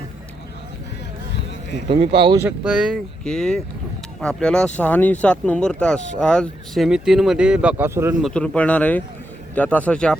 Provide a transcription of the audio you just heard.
तुम्ही पाहू शकताय की आपल्याला 6 आणि 7 नंबर तास आज सेमी 3मध्ये बकासूर आणि मथुर पळणार आहे. त्या तासाची.